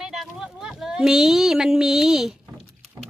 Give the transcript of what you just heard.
ไม่ดังรั่วๆเลย มีมันมี